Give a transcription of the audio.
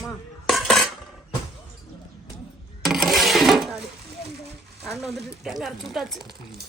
Current வந்துட்டு தேங்காய் அரைச்சி விட்டாச்சு.